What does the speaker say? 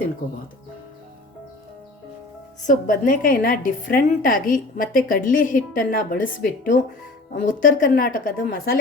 ತಿನ್ಕೋಬಹುದು. So ಬದನೆಕಾಯಿನ ಡಿಫ್ರೆಂಟಾಗಿ ಮತ್ತು ಕಡಲೆ ಹಿಟ್ಟನ್ನು ಬಳಸಿಬಿಟ್ಟು ಉತ್ತರ ಕರ್ನಾಟಕದ ಮಸಾಲೆ.